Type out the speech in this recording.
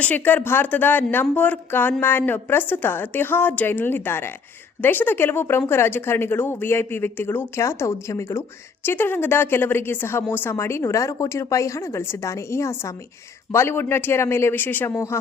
ಚಂದ್ರಶೇಖರ್ ಭಾರತದ ನಂಬರ್ ಕಾನ್ಮ್ಯಾನ್ ಪ್ರಸ್ತುತ ತಿಹಾರ್ ಜೈಲಿನಲ್ಲಿದ್ದಾರೆ. ದೇಶದ ಕೆಲವು ಪ್ರಮುಖ ರಾಜಕಾರಣಿಗಳು, ವಿಐಪಿ ವ್ಯಕ್ತಿಗಳು, ಖ್ಯಾತ ಉದ್ಯಮಿಗಳು, ಚಿತ್ರರಂಗದ ಕೆಲವರಿಗೆ ಸಹ ಮೋಸ ಮಾಡಿ ನೂರಾರು ಕೋಟಿ ರೂಪಾಯಿ ಹಣ ಗಳಿಸಿದ್ದಾನೆ ಈ ಆಸಾಮಿ. ಬಾಲಿವುಡ್ ನಟಿಯರ ಮೇಲೆ ವಿಶೇಷ ಮೋಹ.